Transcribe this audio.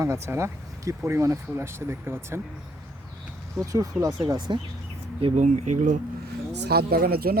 ভাঙা চারা কি পরিমাণে ফুল আসছে দেখতে পাচ্ছেন, প্রচুর ফুল আছে গাছে। এবং এগুলো ছাদ বাগানের জন্য।